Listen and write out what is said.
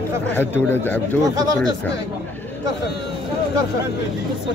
حد ولاد عبدول في خريبكة.